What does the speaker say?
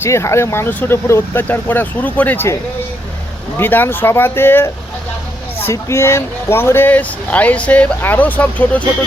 যে হারে মানুষের উপরে অত্যাচার করা শুরু করেছে, বিধানসভাতে সিপিএম, কংগ্রেস, আইএসএফ আরও সব ছোট ছোট।